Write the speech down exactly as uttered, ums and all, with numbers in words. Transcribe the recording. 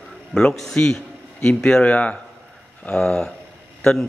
Block C, Imperia, uh, Tân.